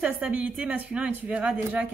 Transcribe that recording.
La stabilité masculin et tu verras déjà.